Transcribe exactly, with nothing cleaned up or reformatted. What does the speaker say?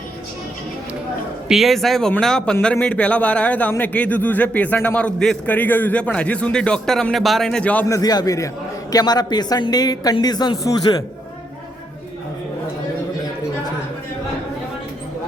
PI સાહેબ હમણાં પંદર મિનિટ પહેલાં બહાર આવ્યા હતા. અમને કહી દીધું છે પેશન્ટ અમારું ડેથ કરી ગયું છે, પણ હજી સુધી ડૉક્ટર અમને બહાર આવીને જવાબ નથી આપી રહ્યા કે અમારા પેશન્ટની કન્ડિશન શું છે.